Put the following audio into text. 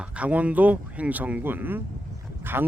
강원도 횡성군.